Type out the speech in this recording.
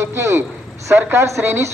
કે સરકારશ્રીની.